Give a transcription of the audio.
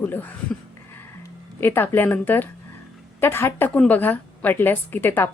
फुलं. ते तापल्यानंतर त्यात हात टाकून बघा वाटल्यास की ते ताप.